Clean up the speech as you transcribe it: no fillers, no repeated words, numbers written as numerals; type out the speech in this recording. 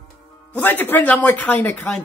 Well, that depends on what kind of